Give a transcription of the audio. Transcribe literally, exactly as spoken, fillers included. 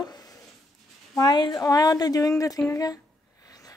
Why is, why are they doing the thing again?